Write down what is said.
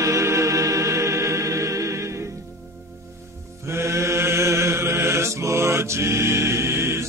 Fairest Lord Jesus.